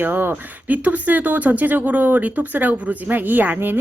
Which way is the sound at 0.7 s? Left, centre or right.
Right.